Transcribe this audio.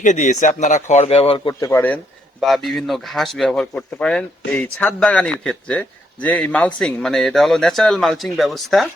দিয়েছে। আপনারা খড় ব্যবহার করতে পারেন বা বিভিন্ন ঘাস ব্যবহার করতে পারেন এই ছাদ বাগানের ক্ষেত্রে। যে এই মালচিং, মানে এটা হলো ন্যাচারাল মালচিং ব্যবস্থা।